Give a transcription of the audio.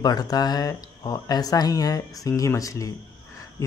बढ़ता है और ऐसा ही है सिंघी मछली।